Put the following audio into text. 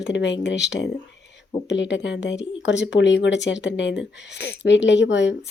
ഭയങ്കര ഇഷ്ടമായത് ഉപ്പിലിട്ട കാന്താരി. കുറച്ച് പുളിയും കൂടെ ചേർത്തിട്ടുണ്ടായിരുന്നു. വീട്ടിലേക്ക് പോയ.